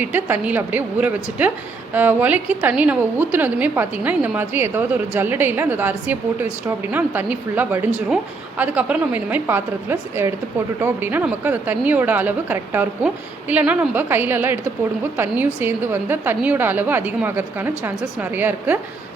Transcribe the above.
தண்ணியில் அப்படியே ஊற வச்சுட்டு ஒலைக்கு தண்ணி நம்ம ஊற்றுனதுமே பார்த்திங்கன்னா இந்த மாதிரி ஏதாவது ஒரு ஜல்லடையில் அந்த அரிசியை போட்டு வச்சிட்டோம் அப்படின்னா அந்த தண்ணி ஃபுல்லாக வடிஞ்சிரும். அதுக்கப்புறம் நம்ம இந்த மாதிரி பாத்திரத்தில் எடுத்து போட்டுட்டோம் அப்படின்னா நமக்கு அந்த தண்ணியோட அளவு கரெக்டாக இருக்கும். இல்லைனா நம்ம கையிலலாம் எடுத்து போடும்போது தண்ணியும் சேர்ந்து வந்து தண்ணியோட அளவு அதிகமாகிறதுக்கான சான்சஸ் நிறையா இருக்குது.